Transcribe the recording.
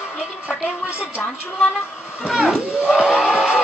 लेकिन फटे हुए से जान छुड़वाना।